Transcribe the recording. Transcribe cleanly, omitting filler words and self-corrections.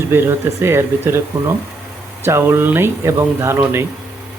বের হতেছে, এর ভিতরে কোনো চাউল নেই এবং ধানও নেই।